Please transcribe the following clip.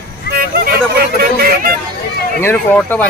ഇങ്ങനെ ഒരു ഫോട്ടോ.